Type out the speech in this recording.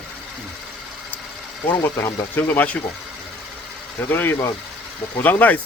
그런 것들 한번 점검하시고, 되도록이면 뭐 고장나.